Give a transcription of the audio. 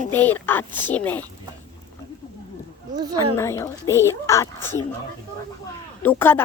내일 아침에 만나요. 내일 아침. 녹화다.